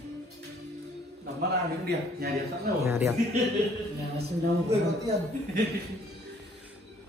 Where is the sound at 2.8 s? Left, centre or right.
Centre.